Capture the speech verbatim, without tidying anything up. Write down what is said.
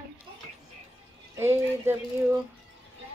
A W.